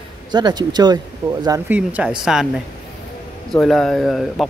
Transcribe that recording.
Rất là chịu chơi, bộ dán phim trải sàn này, rồi là bọc.